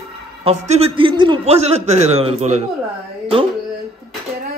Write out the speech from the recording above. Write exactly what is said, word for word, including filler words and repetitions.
हफ्ते में तीन दिन उपवास लगता है तेरा मेरे को लगा। बोला तो? तेरा।